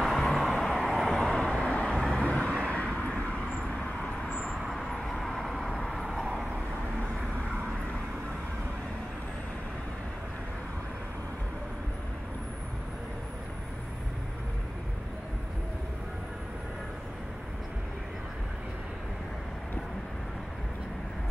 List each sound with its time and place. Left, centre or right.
0.0 s vehicle: centre
1.6 s vehicle: centre